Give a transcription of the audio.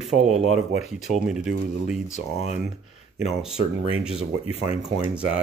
Follow a lot of what he told me to do with the leads on, you know, certain ranges of what you find coins at.